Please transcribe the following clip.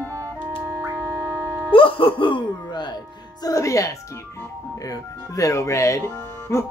Woohoo! Right. So let me ask you, Little Red.